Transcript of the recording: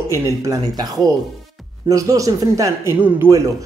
En el planeta Hoth. Los dos se enfrentan en un duelo.